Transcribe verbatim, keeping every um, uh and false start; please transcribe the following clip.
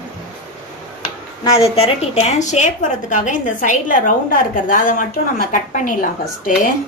நான் இதை திரட்டிட்டேன். ஷேப் வரதுக்காக இந்த சைடில் ரவுண்டாக இருக்கிறத அதை மட்டும் நம்ம கட் பண்ணிடலாம் ஃபஸ்ட்டு.